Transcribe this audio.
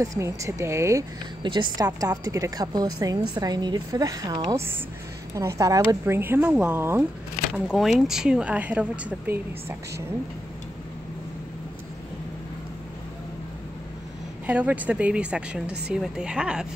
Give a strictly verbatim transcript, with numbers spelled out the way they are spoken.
With me today. We just stopped off to get a couple of things that I needed for the house, and I thought I would bring him along. I'm going to uh, head over to the baby section. Head over to the baby section to see what they have.